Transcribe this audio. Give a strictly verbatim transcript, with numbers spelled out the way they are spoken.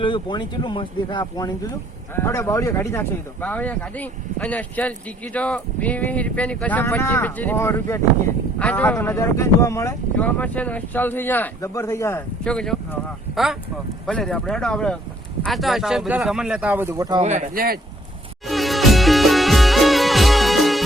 જોજો, પાણી કેટલું મસ્ત દેખાય આ પાણી જોજો. આપણે બાવળીયા કાઢી નાખશે એ તો. બાવળિયા કાઢી અને અસલ ટિકિટો વીસ વીસ રૂપિયાની કશે પચીસ ના, ના, પચીસ સો રૂપિયા ટિકિટ. આ તો આ તો નજારો ક્યાં જોવા મળે? જોવા મળશે ને અસલ થઈ જાય. જબ્બર થઈ જાય. શું કહેશો? હા હા. હા. હા, ભલે રે, આપણે હેડો આપણે લેતા આવો આ તો અસલ બધું સામાન લેતા આવો બધું ગોઠવવા માટે. લે.